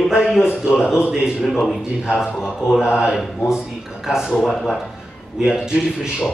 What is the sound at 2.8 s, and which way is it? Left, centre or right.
Speech, centre.